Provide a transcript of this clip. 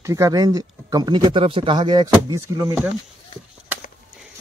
Battery का range company की तरफ से कहा गया है 120 किलोमीटर।